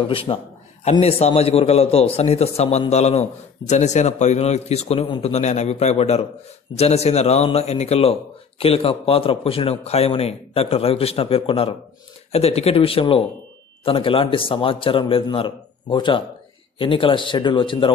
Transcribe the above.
రవికృష్ణ. అన్ని సామాజిక వర్గాలతో సన్నిహిత సంబంధాలను జనసేన పరిగణనలోకి తీసుకుని ఉంటుందని ఆయన అభిప్రాయపడ్డారు. జనసేన రానున్న ఎన్నికల్లో కీలక పాత్ర పోషించడం ఖాయమని డాక్టర్ రవికృష్ణ పేర్కొన్నారు. అయితే టికెట్ విషయంలో తనకు ఎలాంటి సమాచారం లేదన్నారు. బహుశా ఎన్నికల షెడ్యూల్ వచ్చిన తర్వాత.